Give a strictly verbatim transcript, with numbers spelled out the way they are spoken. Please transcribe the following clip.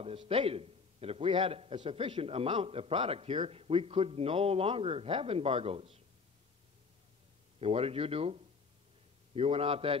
That stated that if we had a sufficient amount of product here, we could no longer have embargoes. And what did you do? You went out that